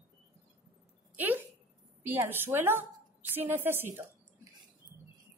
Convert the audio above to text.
Y pie al suelo si necesito.